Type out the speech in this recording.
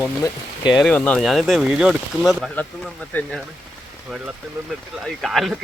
ഒന്ന് കയറി വന്നാണ്. ഞാനിത് വീഡിയോ എടുക്കുന്നത് വെള്ളത്തിൽ നിന്നിട്ട് തന്നെയാണ്. വെള്ളത്തിൽ നിന്നിട്ടുള്ള ഈ കാലിലൊക്കെ.